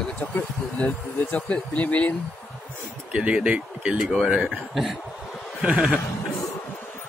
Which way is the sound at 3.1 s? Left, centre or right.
Centre.